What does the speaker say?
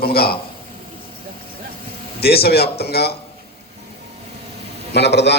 దేశవ్యాప్తంగా మన ప్రధాని.